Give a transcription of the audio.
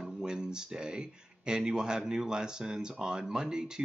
Wednesday, and you will have new lessons on Monday,